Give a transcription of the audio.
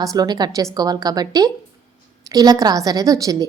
క్రాస్లోనే cut చేసుకోవాలి కాబట్టి ఇలా క్రాస్ అనేది వచ్చింది.